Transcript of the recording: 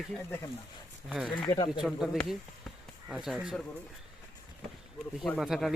দেখেন না। হ্যাঁ, পিছনটা দেখি। আচ্ছা আচ্ছা, দেখি মাথাটা।